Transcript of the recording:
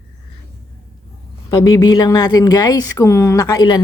Pabibilang natin guys kung nakailan.